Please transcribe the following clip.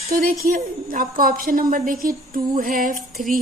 तो देखिए आपका ऑप्शन नंबर देखिए 2 है, 3।